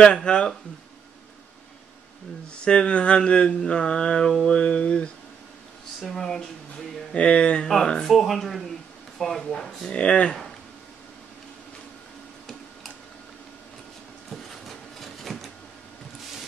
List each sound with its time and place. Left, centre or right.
0.0 s speech: centre
2.6 s speech: centre
7.2 s speech: left
7.6 s speech: centre
9.9 s speech: left
14.3 s a sound: centre